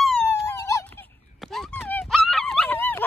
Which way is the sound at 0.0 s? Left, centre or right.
Centre.